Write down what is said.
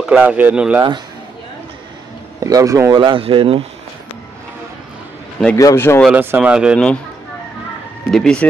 La avè nou la. Nèg yo ap jwe yon wòl avè nou. Nèg yo ap jwe yon wòl ansanm avè nou. Depi se.